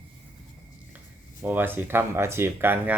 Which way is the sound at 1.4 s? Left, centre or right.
Centre.